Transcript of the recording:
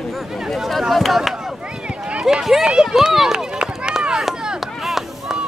Take care of the ball!